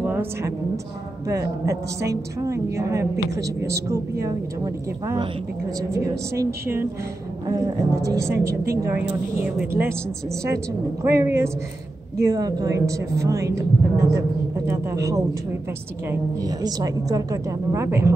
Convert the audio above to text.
What's happened, but at the same time you have, because of your Scorpio, you don't want to give up, and because of your ascension and the descension thing going on here with lessons and Saturn and Aquarius, you are going to find another hole to investigate. Yes. It's like you've got to go down the rabbit hole.